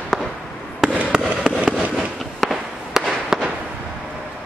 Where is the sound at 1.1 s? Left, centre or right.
Centre.